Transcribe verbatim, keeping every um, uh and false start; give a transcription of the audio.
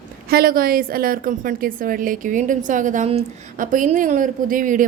Hello guys, എല്ലാവർക്കും fun kids വേൾഡിലേക്ക് വീണ്ടും സ്വാഗതം. അപ്പോൾ ഇന്ന് ഞങ്ങളൊരു പുതിയ വീഡിയോ.